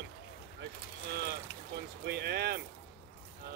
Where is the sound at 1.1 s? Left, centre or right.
Right.